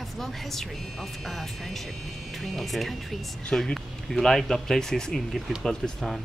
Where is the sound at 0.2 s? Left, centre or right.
Centre.